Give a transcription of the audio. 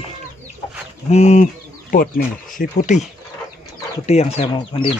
Emput nih, si putih. Putih yang saya mau mandiin.